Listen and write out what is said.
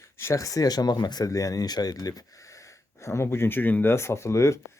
Şəxsi yaşamaq məqsədilə yəni inşa edilib. Amma bugünkü gündə satılır.